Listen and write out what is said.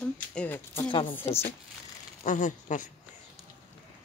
Evet, bakalım Neresi? Kızım. Aha bak.